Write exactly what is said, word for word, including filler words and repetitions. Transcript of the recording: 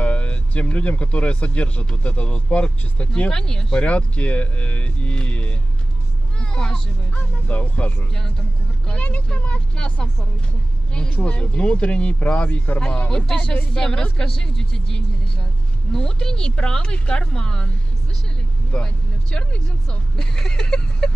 Тем людям, которые содержат вот этот вот парк в чистоте, Ну, конечно. Порядке э, и Ухаживают. Да, ухаживают. Где она там кувыркается? На, сам поройся. Ну что ты, внутренний правый карман. Вот ты сейчас всем расскажи, где у тебя деньги лежат. Внутренний правый карман. Слышали? Да. Внимательно. В черной джинсовке.